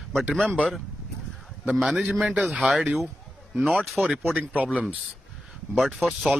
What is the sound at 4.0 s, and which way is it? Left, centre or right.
Speech, centre.